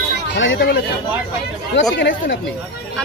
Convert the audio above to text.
থানায় যেতে বলেছে? কোথা থেকে এসেছেন আপনি?